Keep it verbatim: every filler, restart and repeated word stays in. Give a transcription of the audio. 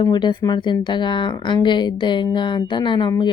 Videos ಮಾಡ್ತೀನಿ ತಗ, ಹಂಗೆ ಇದ್ದೆ ಹೆಂಗೆ ಅಂತ ನಾನು ಅಮ್ಮಗೆ.